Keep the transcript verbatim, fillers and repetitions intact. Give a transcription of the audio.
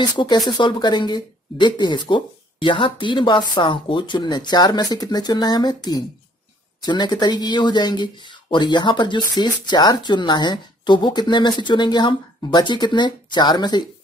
इसको कैसे सॉल्व करेंगे देखते हैं इसको। यहाँ तीन बादशाह को चुनने, चार में से कितने चुनना है हमें, तीन चुनने के तरीके ये हो जाएंगे। और यहाँ पर जो शेष चार चुनना है तो वो कितने में से चुनेंगे हम, बचे कितने, चार में से।